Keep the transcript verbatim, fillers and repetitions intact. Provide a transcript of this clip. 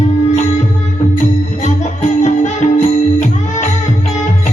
ग प ग प.